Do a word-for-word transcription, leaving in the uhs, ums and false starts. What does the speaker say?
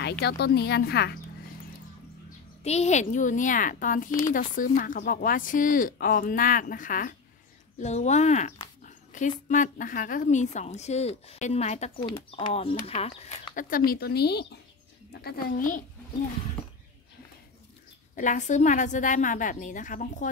ายเจ้าต้นนี้กันค่ะ ที่เห็นอยู่เนี่ยตอนที่เราซื้อมาเขาบอกว่าชื่อออมนาคนะคะ หรือว่า คริสต์มาสนะคะ ก็มีสองชื่อเป็นไม้ตระกูลออมนะคะ ก็จะมีตัวนี้ แล้วก็จะอย่างนี้เนี่ย เวลาซื้อมาเราจะได้มาแบบนี้นะคะ บางคน